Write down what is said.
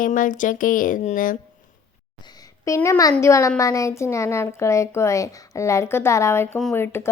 കളിച്ചൊക്കെ ഇരുന്ന്. പിന്നെ മന്തി വിളമ്പാനായിട്ട് ഞാൻ അടുക്കളയ്ക്ക് പോയി. എല്ലാവർക്കും തറാവയ്ക്കും വീട്ടിൽ.